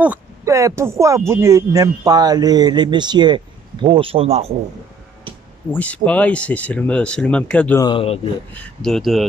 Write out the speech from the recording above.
Pourquoi vous n'aimez pas les messieurs Bolsonaro? Oui, c'est pareil, c'est le même cas de